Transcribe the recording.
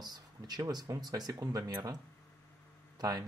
Включилась функция секундомера, таймер.